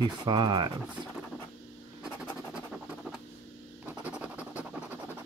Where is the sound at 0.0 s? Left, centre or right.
Centre.